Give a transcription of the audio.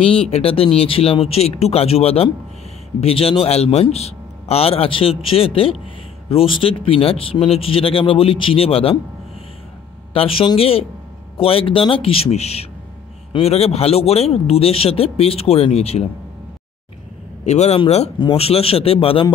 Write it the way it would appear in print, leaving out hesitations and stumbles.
আমি এটাতে নিয়েছিলাম হচ্ছে একটু কাজু বাদাম, ভেজানো অ্যালমন্ডস, আর আছে হচ্ছে এতে রোস্টেড পিনাটস, মানে হচ্ছে যেটাকে আমরা বলি চিনে বাদাম, তার সঙ্গে কয়েক দানা কিশমিশ। আমি ওটাকে ভালো করে দুধের সাথে পেস্ট করে নিয়েছিলাম। এবার আমরা মশলার সাথে বাদাম।